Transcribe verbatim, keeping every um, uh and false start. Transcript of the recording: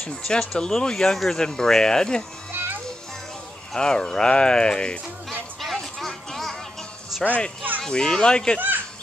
Just a little younger than Brad. All right. That's right. We like it.